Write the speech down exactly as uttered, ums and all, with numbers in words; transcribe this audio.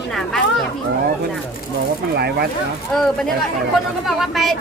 น่ะบ้านเมียพี่ อ๋อเพิ่นบอกว่ามันหลายวัดเนาะ เออบันนี้ก็คนนึงก็บอกว่าไป